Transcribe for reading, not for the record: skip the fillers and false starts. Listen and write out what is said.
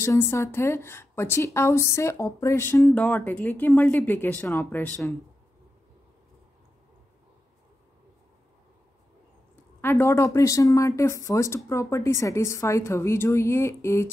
સાથે પછી આવશે ઓપરેશન ડોટ, એટલે કે મલ્ટિપ્લિકેશન ઓપરેશન. આ ડોટ ઓપરેશન માટે first property satisfy થવી જોઈએ, એ.